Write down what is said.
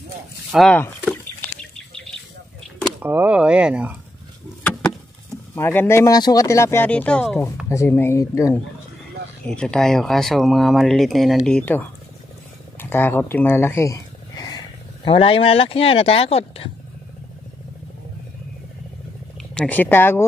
Ah. Oh, ayan oh. Maganda yung mga sukat tilapia dito. Kasi mainit doon. Dito tayo, kaso mga maliliit na yun nandito. Natakot yung malalaki. Nawala yung malalaki nga, natakot. Nagsitago.